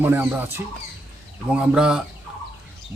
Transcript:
মানে আমরা আছি এবং আমরা।